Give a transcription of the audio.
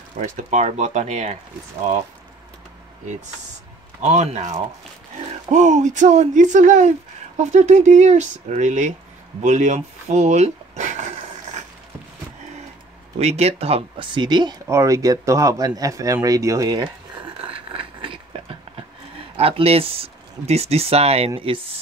Where's the power button here? It's off. It's on now. Oh, it's on. It's alive after 20 years. Really? Volume full. We get to have a CD or we get to have an FM radio here. At least this design is